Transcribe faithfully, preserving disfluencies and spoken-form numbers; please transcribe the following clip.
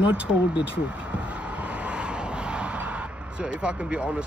Not told the truth. So if I can be honest.